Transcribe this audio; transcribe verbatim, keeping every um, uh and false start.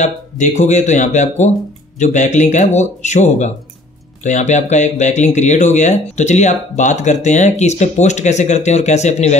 आप देखोगे तो यहाँ पे आपको जो बैकलिंक है वो शो होगा। तो यहाँ पे आपका एक बैकलिंक क्रिएट हो गया है। तो चलिए आप बात करते हैं कि इस पे पोस्ट कैसे करते हैं और कैसे अपनी।